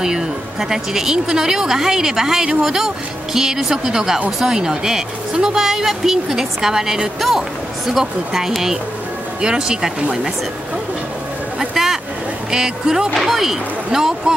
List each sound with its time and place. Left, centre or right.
0.0 s speech: centre
11.7 s a sound: centre
12.4 s speech: centre